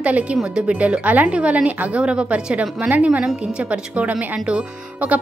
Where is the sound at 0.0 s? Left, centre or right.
Right.